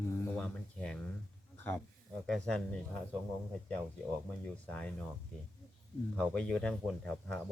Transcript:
เพราะว่ามันแข็ง ครับ ก็ซั่นนี่พระสงฆ์องค์เจ้าสิออกมาอยู่สายนอกติ เขาไปอยู่ทางพุ้น ถ้าพระบ